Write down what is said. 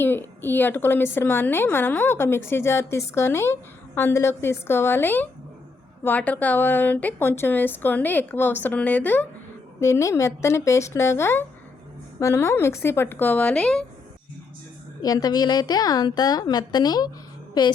ఈ అటుకుల మిశ్రమాన్ని మనము ఒక మిక్సీ జార్ తీసుకొని అందులోకి తీసుకోవాలి. వాటర్ కావాలంటే కొంచెం వేసుకోండి, ఎక్కువ అవసరం లేదు. దీన్ని మెత్తని పేస్ట్ లాగా మనము మిక్సీ పట్టుకోవాలి. ఎంత వీలైతే అంత మెత్తని పేస్ట్.